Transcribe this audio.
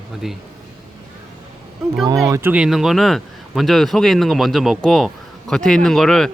어디? 이쪽에 있는 거는 먼저 속에 있는 거 먼저 먹고 겉에 있는 거를.